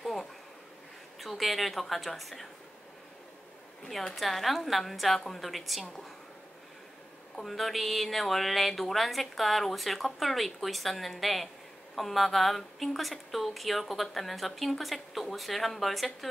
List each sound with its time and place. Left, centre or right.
0.0 s a sound: centre
1.2 s a woman's voice: centre
3.9 s a woman's voice: centre
7.3 s a woman's voice: centre